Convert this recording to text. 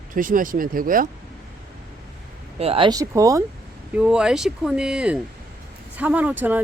조심하시면 되고요. 예, 알시콘. 요 알시콘은 45,000원.